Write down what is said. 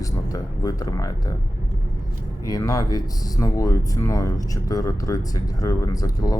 Витримаєте. І навіть з новою ціною в 4,30 гривень за кіловат.